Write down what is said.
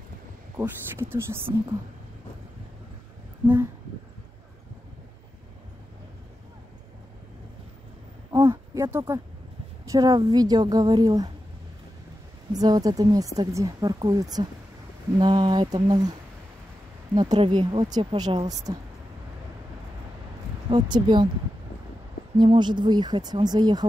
Кошечки тоже в снегу. Да. О, я только вчера в видео говорила за вот это место, где паркуются на этом, на траве. Вот тебе, пожалуйста. Вот тебе он не может выехать. Он заехал.